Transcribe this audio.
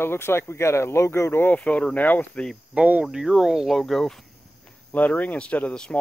It looks like we got a logoed oil filter now with the bold Ural logo lettering instead of the small